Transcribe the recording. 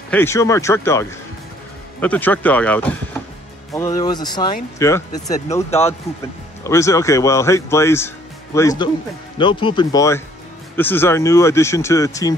Hey, show him our truck dog. Let the truck dog out. Although there was a sign that said no dog pooping. Oh, is it? Okay, well, hey, Blaze. Blaze, no pooping, boy. This is our new addition to Team